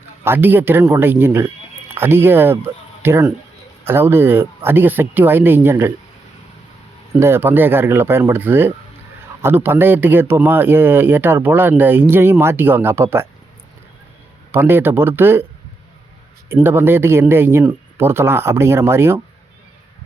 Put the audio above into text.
அதிக திறன் கொண்ட இன்ஜின்கள், அதிக திறன், அதாவது அதிக சக்தி வாய்ந்த இன்ஜின்கள் இந்த பந்தய கார்களில் பயன்படுத்துது. அதுவும் பந்தயத்துக்கு ஏற்றாற்போல் அந்த இன்ஜினையும் மாற்றிக்குவாங்க அப்பப்போ. பந்தயத்தை பொறுத்து இந்த பந்தயத்துக்கு எந்த இன்ஜின் பொருத்தலாம் அப்படிங்கிற மாதிரியும்.